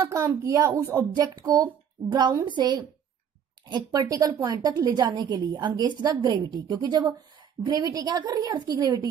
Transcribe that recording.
काम किया उस ऑब्जेक्ट को ग्राउंड से एक पर्टिकुलर पॉइंट तक ले जाने के लिए against the gravity, क्योंकि जब ग्रेविटी क्या कर रही है, अर्थ की ग्रेविटी।